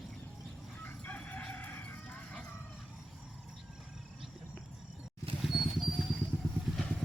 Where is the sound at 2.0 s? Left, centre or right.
Centre.